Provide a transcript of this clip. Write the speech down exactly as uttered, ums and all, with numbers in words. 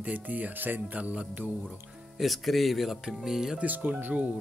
Di tia senta l'adduru e scrivila pi mia, ti scongiuru.